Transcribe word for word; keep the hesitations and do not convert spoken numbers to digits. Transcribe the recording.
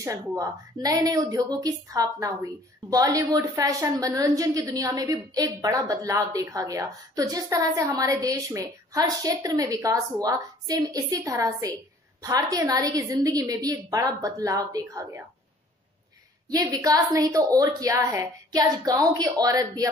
हुआ, नए नए उद्योगों की स्थापना हुई, बॉलीवुड, फैशन, मनोरंजन की दुनिया में भी एक बड़ा बदलाव देखा गया। तो जिस तरह से हमारे देश में हर क्षेत्र में विकास हुआ, सेम इसी तरह से भारतीय नारी की जिंदगी में भी एक बड़ा बदलाव देखा गया। ये विकास नहीं तो और क्या है कि आज गांव की औरत भी।